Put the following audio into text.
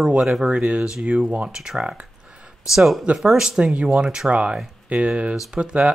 Whatever it is you want to track. So the first thing you want to try is put that